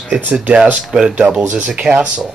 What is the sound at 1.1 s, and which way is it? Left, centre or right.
Speech, right.